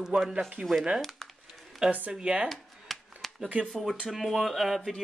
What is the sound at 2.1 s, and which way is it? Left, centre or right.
Speech, right.